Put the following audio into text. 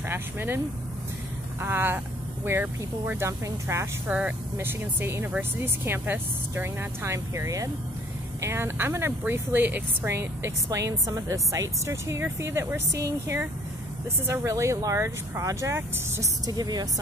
Trash midden, where people were dumping trash for Michigan State University's campus during that time period. And I'm going to briefly explain some of the site stratigraphy that we're seeing here. This is a really large project, just to give you a